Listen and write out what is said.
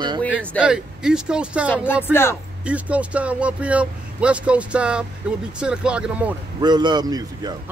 Wednesday. Hey, East Coast time, 1 p.m. East Coast time, 1 p.m. West Coast time, it will be 10 o'clock in the morning. Real love music, yo.